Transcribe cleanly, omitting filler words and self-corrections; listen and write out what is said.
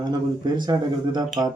நான் கொஞ்சம் பெருசாக எடுக்கிறதுக்கு தான் பார்த்தேன்.